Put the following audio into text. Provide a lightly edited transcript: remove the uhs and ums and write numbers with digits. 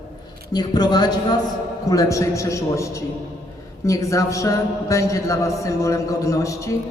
Niech prowadzi Was ku lepszej przyszłości. Niech zawsze będzie dla Was symbolem godności.